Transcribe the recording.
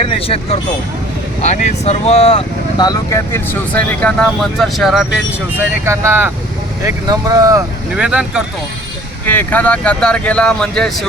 निषेध करतो आणि सर्व तालुक्यातील शिवसैनिकांना, मंचर शहरातील शिवसैनिकांना एक नम्र निवेदन करतो की एखादा गद्दार गेला म्हणजे.